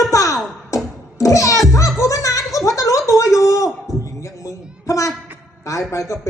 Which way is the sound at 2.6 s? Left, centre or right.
Left.